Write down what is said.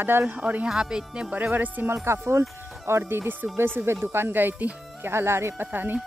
बादल और यहाँ पे इतने बड़े बड़े सिमल का फूल। और दीदी सुबह सुबह दुकान गई थी, क्या ला रहे पता नहीं।